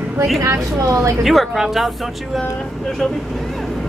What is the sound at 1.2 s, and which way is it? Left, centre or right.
Speech, centre.